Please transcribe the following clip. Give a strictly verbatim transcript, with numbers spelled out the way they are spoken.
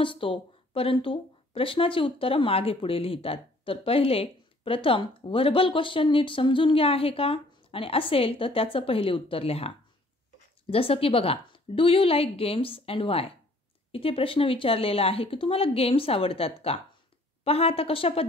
समजतो, परंतु प्रश्नाची उत्तरं मागे पुढे लिहितात. तर पहिले प्रथम व्हर्बल क्वेश्चन नीट समजून घ्या आहे का, आणि असेल तर त्याचं पहिले उत्तर लिहा. जसं की बघा, Do you like games and why? इथे प्रश्न विचारलेला आहे की तुम्हाला गेम्स आवडतात का? पहा आता कशा पद्धतीने.